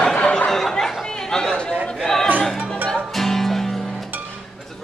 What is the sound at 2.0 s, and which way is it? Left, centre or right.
Music, centre.